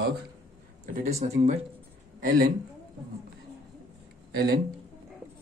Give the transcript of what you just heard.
But it is nothing but ln.